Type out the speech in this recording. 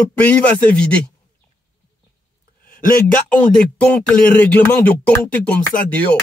Le pays va se vider. Les gars ont des comptes, les règlements de comptes comme ça dehors.